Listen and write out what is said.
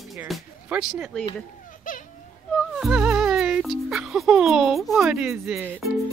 Here. Fortunately, the... What? Oh, what is it?